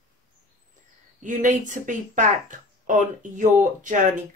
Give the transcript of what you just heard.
You need to be back on your journey.